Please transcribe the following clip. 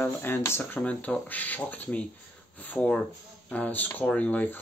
And Sacramento shocked me for scoring like